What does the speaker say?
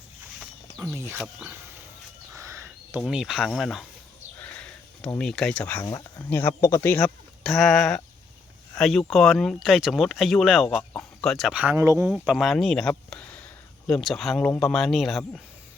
นี่ครับ ตรงนี้พังแล้วเนาะ ตรงนี้ใกล้จะพังละนี่ครับ ปกติครับ ถ้า อายุกรใกล้จะหมดอายุแล้วก็จะพังลงประมาณนี้นะครับ เริ่มจะพังลงประมาณนี้แหละครับ